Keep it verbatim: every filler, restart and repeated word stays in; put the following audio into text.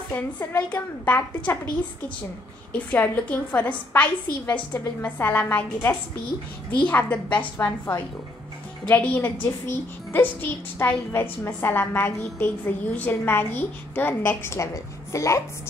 Friends, and welcome back to Chappatti's Kitchen. If you are looking for a spicy vegetable masala Maggi recipe, we have the best one for you. Ready in a jiffy, this street style veg masala Maggi takes the usual Maggi to a next level. So let's